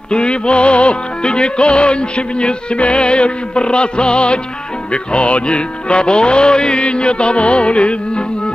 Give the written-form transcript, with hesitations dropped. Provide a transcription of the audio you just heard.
Ты вахты не кончив, не смеешь бросать, механик тобой недоволен.